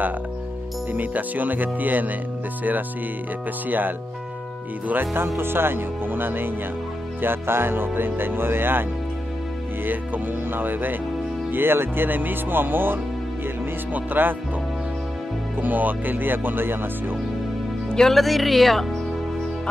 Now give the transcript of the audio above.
Limitaciones que tiene de ser así especial y durar tantos años con una niña, ya está en los 39 años y es como una bebé, y ella le tiene el mismo amor y el mismo trato como aquel día cuando ella nació. Yo le diría.